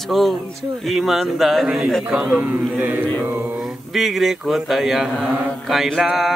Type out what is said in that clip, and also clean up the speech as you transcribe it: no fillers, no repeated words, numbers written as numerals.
छौ इमान्दारी कमजोरी हो, बिग्रेको त यहाँ काइला।